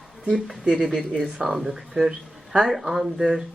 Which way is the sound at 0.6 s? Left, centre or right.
Centre.